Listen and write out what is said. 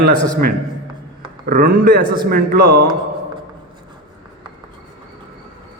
Assessment. రెండు అసెస్మెంట్లో.